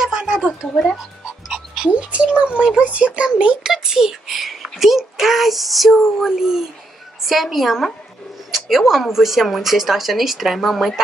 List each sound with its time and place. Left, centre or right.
0.0 s a sound: centre
0.7 s speech: centre
1.5 s a child's voice: centre